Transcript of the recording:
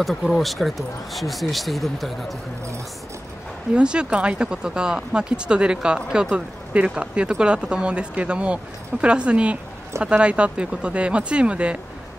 ところをしっかりと修正して挑みたいなというふうに思います。 4週間空いたことが、吉と出るか凶と出るかっていうところだったと思うんですけれども、プラスに働いたということで、チームで。